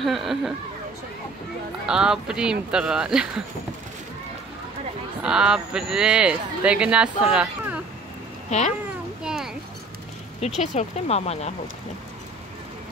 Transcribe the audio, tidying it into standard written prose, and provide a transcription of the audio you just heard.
Ապրի իմ տղան։ Ապրես, դե գնաս տղա։ Հե՞։ Դու չես հոգնել, մաման ա հոգնել։